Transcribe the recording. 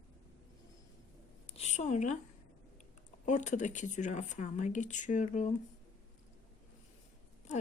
Sonra ortadaki zürafama geçiyorum.